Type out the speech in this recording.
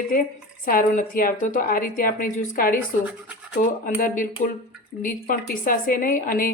તે સારો નથી આવતો. તો આ રીતે આપણે જ્યુસ કાઢીશું તો અંદર બિલકુલ બીજ પણ પીસાશે નહીં અને.